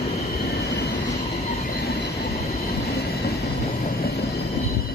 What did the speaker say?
(no speech)